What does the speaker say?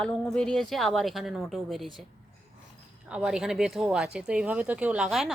পালংও বেরিয়েছে, আবার এখানে নোটেও বেরিয়েছে, আবার এখানে বেথও আছে। তো এইভাবে তো কেউ লাগায় না।